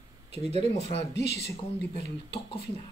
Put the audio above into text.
Che vi daremo fra 10 secondi per il tocco finale.